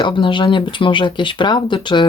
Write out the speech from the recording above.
Obnażenie być może jakiejś prawdy, czy